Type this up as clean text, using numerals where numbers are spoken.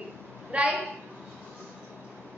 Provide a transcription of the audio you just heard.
Right?